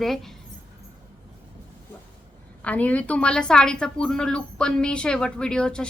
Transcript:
आणि तुम्हाला साडीचा पूर्ण लुक पण मी व्हिडिओच्या.